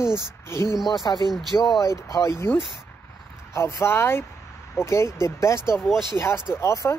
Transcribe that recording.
He must have enjoyed her youth, her vibe, okay, the best of what she has to offer.